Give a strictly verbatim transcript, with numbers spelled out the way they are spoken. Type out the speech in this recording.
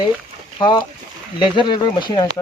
हा laser leveller machine आहे sir.